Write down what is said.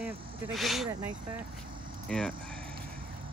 Did I give you that knife back? Yeah.